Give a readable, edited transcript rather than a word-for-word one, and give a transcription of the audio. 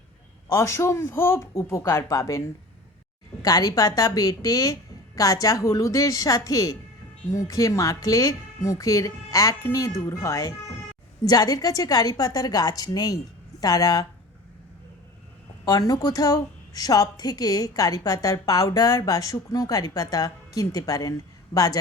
অসম্ভব উপকার পাবেন। কারি পাতা বেটে কাঁচা হলুদের সাথে মুখে মাখলে মুখের অ্যাকনে দূর হয়। যাদের কাছে কারি পাতার গাছ নেই, তারা অন্য কোথাও শপ থেকে কারি পাতার পাউডার বা শুকনো কারি পাতা কিনতে পারেন বাজার।